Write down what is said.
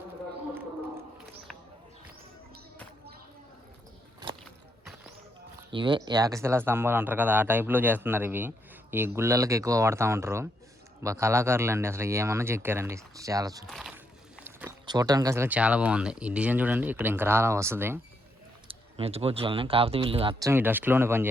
ఇవే ఏకశిలా స్తంభాలు అంటారు కదా, ఆ టైప్లో చేస్తున్నారు ఇవి. ఈ గుళ్ళకి ఎక్కువ వాడుతూ ఉంటారు. కళాకారులు అండి, అసలు ఏమన్నా చెక్కారండి. చాలా చూడటానికి అసలు చాలా బాగుంది. ఈ డిజైన్ చూడండి, ఇక్కడ ఇంకా రాలా వస్తుంది, మెచ్చుకోవచ్చు వాళ్ళని. కాకపోతే వీళ్ళు అచ్చం ఈ డస్ట్లోనే పని.